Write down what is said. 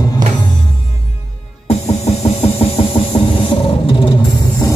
(no speech)